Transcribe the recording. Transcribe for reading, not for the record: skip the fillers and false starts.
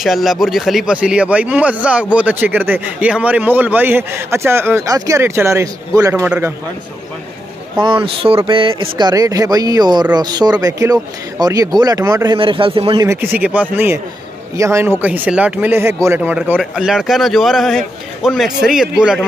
इंशाअल्लाह बुर्ज खलीफा से लिया भाई, मजाक बहुत अच्छे करते हैं ये हमारे मुगल भाई है। अच्छा, आज क्या रेट चला रहे हैं गोला टमाटर का? 500 रुपये इसका रेट है भाई और 100 रुपये किलो। और ये गोला टमाटर है, मेरे ख्याल से मंडी में किसी के पास नहीं है, यहाँ इनको कहीं से लाट मिले हैं गोला टमाटर का। और लड़काना जो आ रहा है उनमें अक्सरियत गोला टमाटर।